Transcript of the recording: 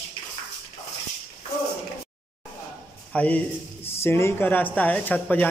High सीढ़ी का रास्ता है छत पर जाने।